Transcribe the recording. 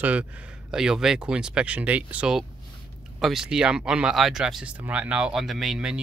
So your vehicle inspection date. So obviously I'm on my iDrive system right now on the main menu.